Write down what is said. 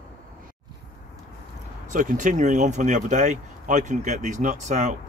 So continuing on from the other day, I couldn't get these nuts out.